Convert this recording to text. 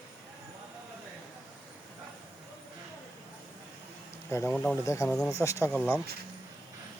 এটা মোটামুটি দেখানোর জন্য চেষ্টা করলাম।